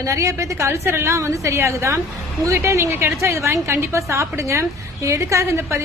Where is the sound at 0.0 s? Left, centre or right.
Right.